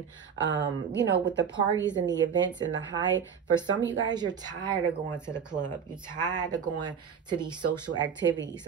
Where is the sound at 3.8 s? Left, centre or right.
Right.